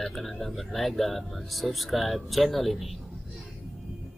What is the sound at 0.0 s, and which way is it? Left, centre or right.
Speech, centre.